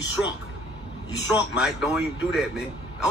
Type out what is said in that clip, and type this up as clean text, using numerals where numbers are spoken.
Shrunk. You shrunk, Mike. Don't even do that, man.